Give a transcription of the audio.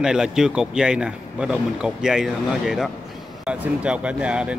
Này là chưa cột dây nè, bắt đầu mình cột dây nó vậy đó. Xin chào cả nhà, đây.